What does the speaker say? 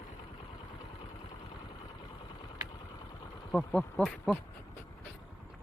போ போ போ போ.